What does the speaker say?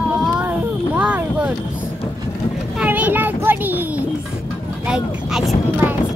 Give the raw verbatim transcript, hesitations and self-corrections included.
More, more goods. I really like goodies. Like ice cream.